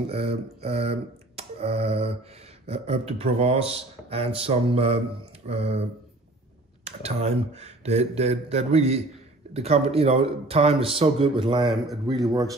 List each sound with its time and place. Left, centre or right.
0.1 s a man's voice: right
11.7 s speech: centre